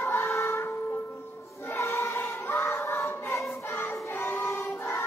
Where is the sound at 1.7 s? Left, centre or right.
Left.